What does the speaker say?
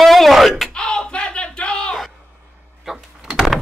Like? Open the door!